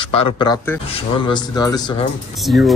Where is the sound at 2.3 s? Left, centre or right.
Centre.